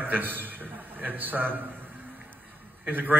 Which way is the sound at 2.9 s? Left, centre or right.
Right.